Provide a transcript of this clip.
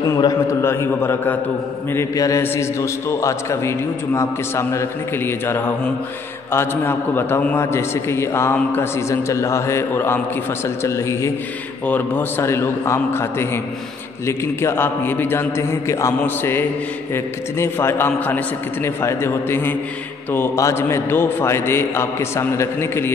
वरहमतुल्लाहि वबरकातुहू। मेरे प्यारे अज़ीज़ दोस्तों, आज का वीडियो जो मैं आपके सामने रखने के लिए जा रहा हूँ, आज मैं आपको बताऊंगा जैसे कि ये आम का सीज़न चल रहा है और आम की फ़सल चल रही है और बहुत सारे लोग आम खाते हैं, लेकिन क्या आप ये भी जानते हैं कि आमों से आम खाने से कितने फ़ायदे होते हैं? तो आज मैं दो फ़ायदे आपके सामने रखने के लिए।